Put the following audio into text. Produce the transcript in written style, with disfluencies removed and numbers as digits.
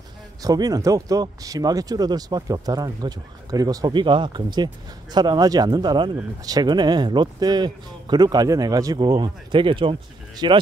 소비는 더욱더 심하게 줄어들 수밖에 없다라는 거죠. 그리고 소비가 금세 살아나지 않는다라는 겁니다. 최근에 롯데그룹 관련해 가지고 되게 좀 찌라시.